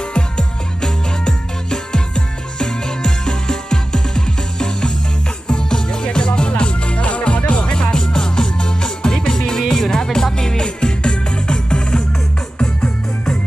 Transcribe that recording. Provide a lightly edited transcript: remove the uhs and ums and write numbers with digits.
เดี๋ยวเฮียจะลองสลับเป็นมอเตอร์6ให้ฟัง อันนี้เป็น BV อยู่นะฮะเป็น sub BV.